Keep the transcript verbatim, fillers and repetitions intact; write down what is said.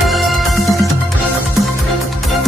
(no speech)